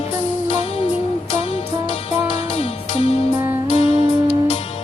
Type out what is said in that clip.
ข้างหลังยังจำเธอได้เสมอ